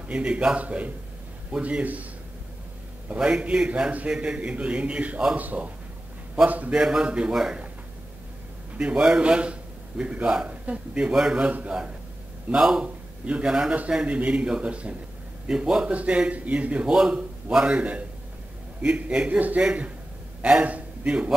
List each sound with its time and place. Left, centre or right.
0.1 s a man's voice: right
3.2 s a man's voice: centre
6.7 s a man's voice: centre
8.7 s a man's voice: right
12.8 s a sound: right
13.5 s a man's voice: centre
15.9 s a man's voice: right
16.8 s a man's voice: centre